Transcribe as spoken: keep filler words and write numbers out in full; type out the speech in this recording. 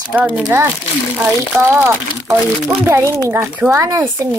제가 오늘은 어, 이거 어, 이쁜 별이님과 교환을 했습니다.